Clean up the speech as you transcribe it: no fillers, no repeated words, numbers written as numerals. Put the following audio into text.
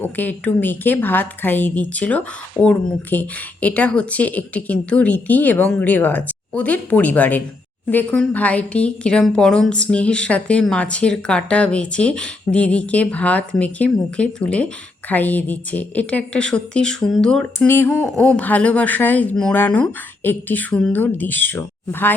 ওকে একটু মেখে ভাত খাইয়ে দিচ্ছিল ওর মুখে। এটা হচ্ছে একটি কিন্তু রীতি এবং রেওয়াজ ওদের পরিবারের। দেখুন ভাইটি কিরম পরম স্নেহের সাথে মাছের কাঁটা বেছে দিদিকে ভাত মেখে মুখে তুলে খাইয়ে দিচ্ছে। এটা একটা সত্যি সুন্দর স্নেহ ও ভালোবাসায় মোড়ানো একটি সুন্দর দৃশ্য। ভাই।